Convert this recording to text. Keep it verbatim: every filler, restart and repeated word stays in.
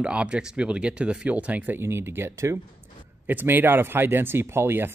Objects to be able to get to the fuel tank that you need to get to. It's made out of high-density polyethylene.